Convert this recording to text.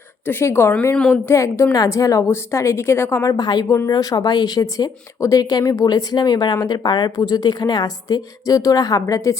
তো সেই গরমের মধ্যে একদম নাজেহাল অবস্থা। আর এদিকে দেখো আমার ভাই বোনরাও সবাই এসেছে। ওদেরকে আমি বলেছিলাম এবার আমাদের পাড়ার পুজোতে এখানে আসতে, যেহেতু ওরা হাবড়াতে।